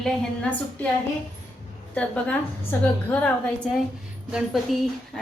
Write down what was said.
ह्यांना सुट्टी आहे. तर बघा, सगळं घर आवरायचं आहे. गणपती.